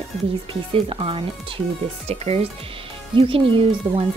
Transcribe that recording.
These pieces on to the stickers. You can use the ones